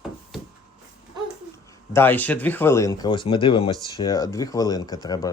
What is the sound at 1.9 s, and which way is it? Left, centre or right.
Speech, centre.